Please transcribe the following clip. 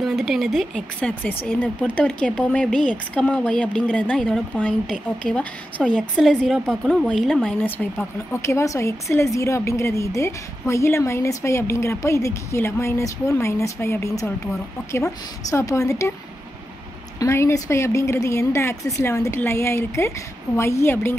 வந்துட்டு என்னது? X axis. இந்த பொறுத்த வரைக்கும் எப்போவுமே எப்படி X comma Y அப்படிங்கிறது தான் இதோட பாயிண்ட்டு, ஓகேவா? ஸோ எக்ஸில் 0 பார்க்கணும், ஒய்யில் -5 பார்க்கணும், ஓகேவா? ஸோ எக்ஸில் 0 அப்படிங்கிறது இது, ஒய்யில் -5 அப்படிங்கிறப்போ இதுக்கு கீழே -4 -5 அப்படின்னு சொல்லிட்டு வரும், ஓகேவா? ஸோ அப்போ வந்துட்டு -5 அப்படிங்கிறது எந்த ஆக்சிஸில் வந்துட்டு லை ஆயிருக்கு? ஒய் அப்படிங்கிற.